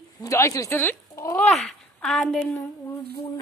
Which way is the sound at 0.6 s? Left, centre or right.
Left.